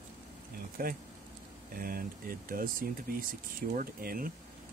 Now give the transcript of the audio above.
Okay, and it does seem to be secured in.